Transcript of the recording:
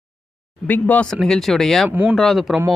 Big pass நிகழ்ச்சியுடைய மூன்றாவது promo.